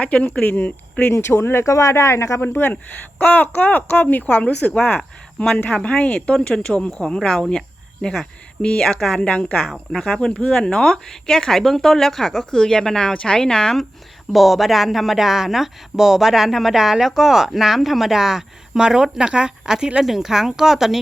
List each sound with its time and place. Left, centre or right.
0.0 s speech: left
1.1 s speech: left
1.6 s speech: left
2.4 s speech: left
3.2 s speech: left; by 7.4 s centre
8.6 s speech: centre
9.2 s speech: centre
9.9 s speech: centre
14.3 s speech: centre